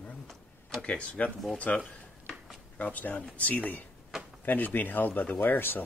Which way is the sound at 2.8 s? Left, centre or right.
Left.